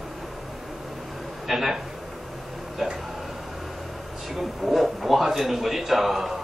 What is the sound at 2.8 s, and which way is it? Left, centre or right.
Speech, centre.